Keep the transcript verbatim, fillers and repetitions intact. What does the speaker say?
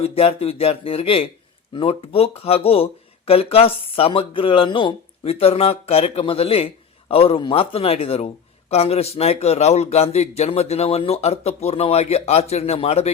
ವಿದ್ಯಾರ್ಥಿ ವಿದ್ಯಾರ್ಥಿನಿಯರಿಗೆ ನೋಟ್ಬುಕ್ ಹಾಗೂ ಕಲಿಕಾ ಸಾಮಗ್ರಿಗಳನ್ನು ವಿತರಣಾ ಕಾರ್ಯಕ್ರಮದಲ್ಲಿ ಅವರು ಮಾತನಾಡಿದರು. ಕಾಂಗ್ರೆಸ್ ನಾಯಕ ರಾಹುಲ್ ಗಾಂಧಿ ಜನ್ಮದಿನವನ್ನು ಅರ್ಥಪೂರ್ಣವಾಗಿ ಆಚರಣೆ ಮಾಡಬೇಕು.